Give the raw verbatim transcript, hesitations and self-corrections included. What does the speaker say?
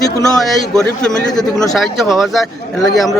কোনো এই গরিব ফ্যামিলি যদি কোনো সাহায্য পাওয়া যায়, এর লাগে আমরা।